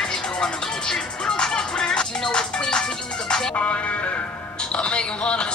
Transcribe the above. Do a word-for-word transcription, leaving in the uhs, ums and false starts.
You know the queen could use a bag. I make him wanna.